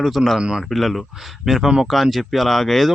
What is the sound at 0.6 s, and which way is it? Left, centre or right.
Speech, centre.